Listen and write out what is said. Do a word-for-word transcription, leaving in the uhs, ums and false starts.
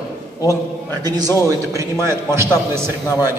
Он организовывает и принимает масштабные соревнования.